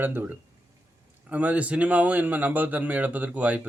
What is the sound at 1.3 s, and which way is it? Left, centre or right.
Speech, centre.